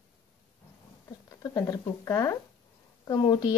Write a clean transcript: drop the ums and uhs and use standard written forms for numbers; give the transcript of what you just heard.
Tertutup dan terbuka. Kemudian